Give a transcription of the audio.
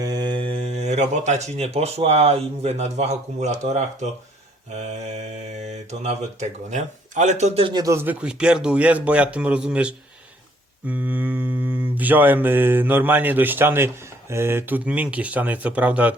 Robota ci nie poszła i mówię, na dwóch akumulatorach to nawet tego, nie? Ale to też nie do zwykłych pierdół jest, bo ja tym, rozumiesz, wziąłem normalnie do ściany, tu miękkie ściany, co prawda.